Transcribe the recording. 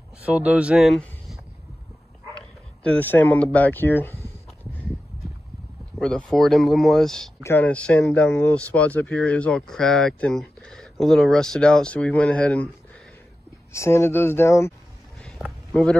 Filled those in. Did the same on the back here where the Ford emblem was. Kind of sanded down the little spots up here. It was all cracked and a little rusted out, so we went ahead and sanded those down. Move it.